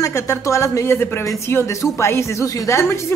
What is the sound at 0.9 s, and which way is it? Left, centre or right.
Speech, left.